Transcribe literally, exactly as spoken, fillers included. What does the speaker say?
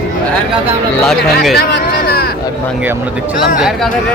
লাখ ভাঙ্গে, লাখ ভাঙ্গে। আমরা দেখছিলাম যে।